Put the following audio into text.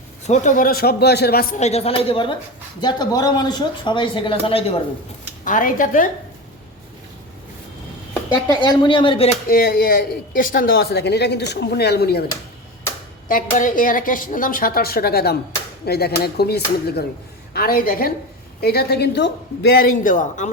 ছোট বড় সব বয়সের বাচ্চারা এটা চালাইতে পারবে, যত বড় মানুষ হোক সবাই সেগুলো চালাইতে পারবে। আর এইটাতে একটা অ্যালুমিনিয়ামের ব্রেক স্ট্যান্ড দেওয়া আছে, দেখেন এটা কিন্তু সম্পূর্ণ অ্যালুমিনিয়ামের। একবারে এর একটা স্ট্যান্ডের দাম 700-800 টাকা দাম। এই দেখেন খুবই স্মুথলি করবে। আর এই দেখেন এটাতে কিন্তু বেয়ারিং দেওয়া। আমরা।